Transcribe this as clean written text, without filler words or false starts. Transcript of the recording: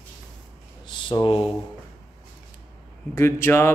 So good job.